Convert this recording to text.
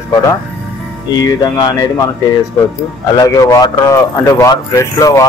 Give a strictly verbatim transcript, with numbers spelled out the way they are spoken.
చేసుకోవడం ఈ విధంగా అనేది మనం చేసుకోవచ్చు. అలాగే వాటర్ అంటే వాటర్ బ్రష్లో.